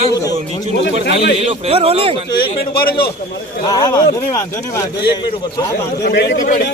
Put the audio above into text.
નીચું ઉપર ખાલી લઈ લો ફ્રેમ. એક મિનિટ ઉભા રહેજો. હા, વાંધો નહીં, વાંધો નહીં, વાંધો એક મિનિટ ઉભા.